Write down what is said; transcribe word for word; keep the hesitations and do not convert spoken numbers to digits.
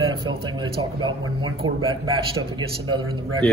N F L thing where they talk about when one quarterback matched up against another in the record.